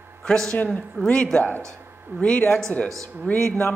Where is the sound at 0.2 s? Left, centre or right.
Centre.